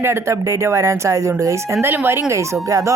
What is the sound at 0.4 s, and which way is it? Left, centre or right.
Speech, right.